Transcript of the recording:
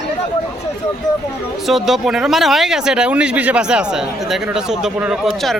14-15 মানে হয়ে গেছে, এটা 19-20-এ পাশে আছে। তো দেখেন ওটা 14-15 করছে আর।